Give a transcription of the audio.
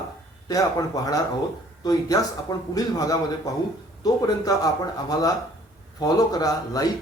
ते आपण पाहणार आहोत. तो इतिहास आपण पुढील भागामध्ये पाहू. तोपर्यंत आपण आम्हाला फॉलो करा, लाईक.